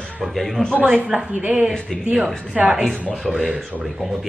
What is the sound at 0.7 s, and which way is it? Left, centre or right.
Speech, right.